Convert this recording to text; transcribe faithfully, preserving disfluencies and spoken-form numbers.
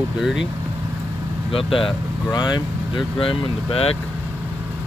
Dirty. You got that grime, dirt grime in the back.